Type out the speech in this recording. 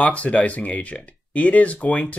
Oxidizing agent. It is going to